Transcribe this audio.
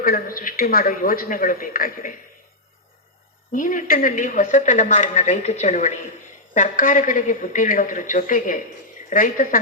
ಸೃಷ್ಟಿ ಮಾಡೋ ಯೋಜನೆಗಳು ಬೇಕಾಗಿವೆ. ಈ ನಿಟ್ಟಿನಲ್ಲಿ ಹೊಸ ತಲೆಮಾರಿನ ರೈತ ಚಳವಳಿ ಸರ್ಕಾರಗಳಿಗೆ ಬುದ್ಧಿ ಹೇಳೋದ್ರ ಜೊತೆಗೆ ರೈತ.